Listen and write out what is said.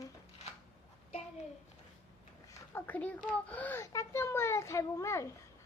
때를. 그리고 딱정벌레 잘 보면.